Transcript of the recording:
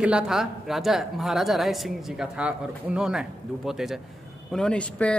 किला था राजा महाराजा राय सिंह जी का था और उन्होंने, धूप बहुत तेज है, उन्होंने इस पे।